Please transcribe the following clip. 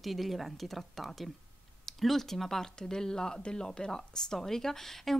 Degli eventi trattati. L'ultima parte dell'opera storica è un